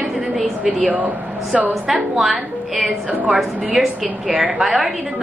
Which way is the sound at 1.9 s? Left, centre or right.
Centre.